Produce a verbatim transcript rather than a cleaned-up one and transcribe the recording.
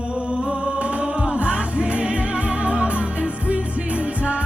Hug him and squeeze him tight.